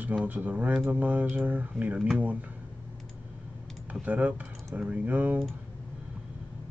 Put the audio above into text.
Going to the randomizer. I need a new one. Put that up. There we go.